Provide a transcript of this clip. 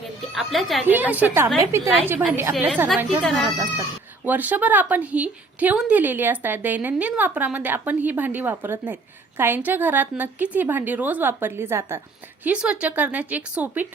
की आपल्या चॅनलला ही अशी तांबे पितळाची भांडी आपल्या सर्वांच्याच घरात असतात. वर्षभर आपण ही ठेवून दिलेली असतात. दैनंदिन वापरामध्ये आपण ही भांडी वापरत नाहीत. काहींच्या घरात नक्कीच ही भांडी रोज वापरली जातात. ही स्वच्छ करण्याची एक सोपी.